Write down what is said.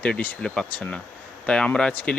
Display পাচ্ছেন না। তাই আমরা আজকে।